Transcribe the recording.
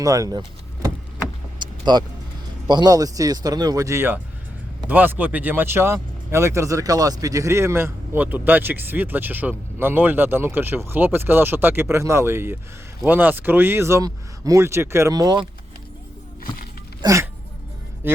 Оригінальне. Так, погнали з цієї сторони у водія. Два склопідіймача, електрозеркала з підігрівами. От тут датчик світла чи що, на ноль надо. Ну, коротше, хлопець сказав, що так і пригнали її. Вона з круїзом, мультикермо. І